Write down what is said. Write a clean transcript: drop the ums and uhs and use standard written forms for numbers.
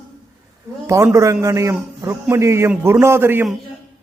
பாண்டுரங்கனையும் ருக்மணியையும் குருநாதரையும்.